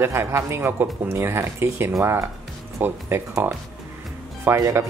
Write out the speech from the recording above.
จะถ่ายภาพนิ่งเรากดปุ่มนี้นะฮะที่เขียนว่า Photo Record ไฟจะกระพ